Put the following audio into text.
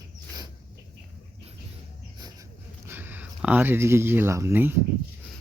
আর এদিকে গিয়ে লাভ নেই।